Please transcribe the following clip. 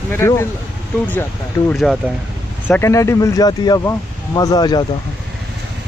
मेरा दिल टूट जाता है। टूट जाता है। सेकंड हैंड ही मिल जाती है अब, हाँ, मज़ा आ जाता।